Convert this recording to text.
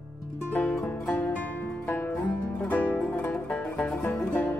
(no speech)